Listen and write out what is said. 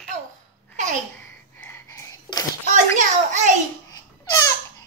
Oh, hey. Oh no, hey.